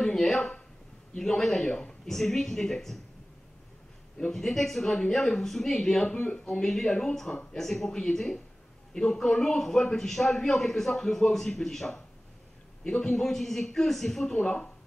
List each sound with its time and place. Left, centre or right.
0.2 s a man's voice: centre
1.7 s speech: centre
2.0 s a man's voice: centre
4.3 s a man's voice: centre
6.0 s speech: left
6.4 s a man's voice: centre
13.1 s a man's voice: centre
14.4 s speech: left